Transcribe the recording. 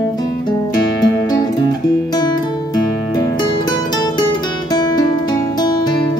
(no speech)